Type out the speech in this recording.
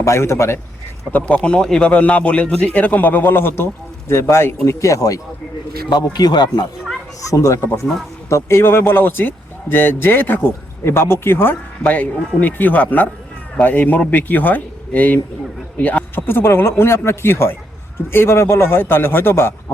ভাই হতে পারে। অর্থাৎ কখনো এইভাবে না বলে যদি এরকমভাবে বলা হতো যে ভাই উনি কে হয়, বাবু কি হয় আপনার, সুন্দর একটা প্রশ্ন। তো এইভাবে বলা উচিত যে যেই থাকুক, এই বাবু কি হয় বা উনি কি হয় আপনার, বা এই মুরব্বী কি হয়, এই সব কিছু বলে বলো উনি আপনার কি হয়, যদি এইভাবে বলা হয় তাহলে হয়তো বা।